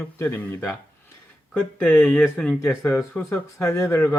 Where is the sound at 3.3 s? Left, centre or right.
Left.